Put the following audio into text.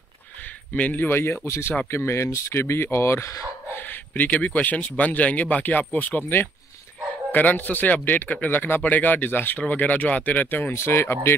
Mainly वही है, उसी से आपके मेंस के भी और प्री के भी क्वेश्चंस बन जाएंगे। बाकी आपको उसको अपने करंट से अपडेट रखना पड़ेगा, डिज़ास्टर वगैरह जो आते रहते हैं उनसे अपडेट।